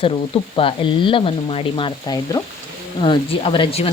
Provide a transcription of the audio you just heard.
ಮೊಸರು, ತುಪ್ಪ ಎಲ್ಲವನ್ನು ಮಾಡಿ ಮಾರ್ತಾಯಿದ್ದರು. ಅವರ ಜೀವನ.